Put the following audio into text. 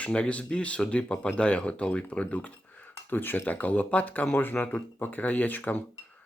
На різьбі сюди попадає готовий продукт. Тут ще така лопатка, можна тут по краєчкам.